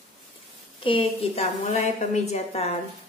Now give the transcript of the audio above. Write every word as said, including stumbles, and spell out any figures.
Oke, kita mulai pemijatan.